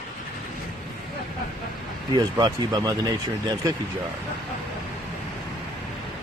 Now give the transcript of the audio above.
Video is brought to you by Mother Nature and Deb's Cookie Jar.